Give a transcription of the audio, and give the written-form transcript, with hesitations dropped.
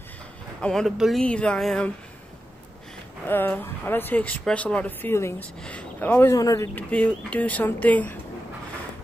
I want to believe I am. I like to express a lot of feelings. I always wanted to do something.